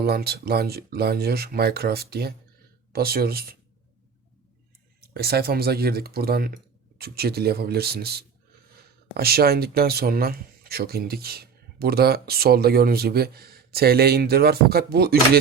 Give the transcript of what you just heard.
Launcher Minecraft diye basıyoruz. Ve sayfamıza girdik. Buradan Türkçe dil yapabilirsiniz. Aşağı indikten sonra çok indik. Burada solda gördüğünüz gibi TL indir var. Fakat bu ücretsiz.